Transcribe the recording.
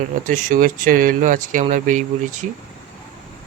রথের শুভেচ্ছা রইল। আজকে আমরা বেরিয়ে পড়েছি।